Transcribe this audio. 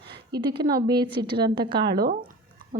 ಇದಕ್ಕೆ ನಾವು ಬೇಯಿಸಿಟ್ಟಿರೋಂಥ ಕಾಳು.